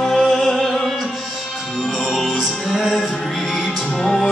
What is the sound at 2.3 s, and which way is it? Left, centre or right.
Music, centre.